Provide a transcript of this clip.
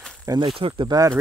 And they took the battery.